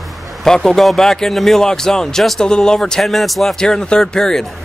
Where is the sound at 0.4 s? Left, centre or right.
Centre.